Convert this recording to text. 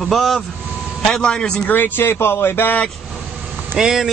Above. Headliner's in great shape all the way back. And